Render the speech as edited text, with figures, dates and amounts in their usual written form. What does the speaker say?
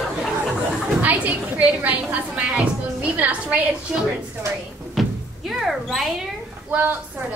I take a creative writing class in my high school, and we've been asked to write a children's story. You're a writer? Well, sort of.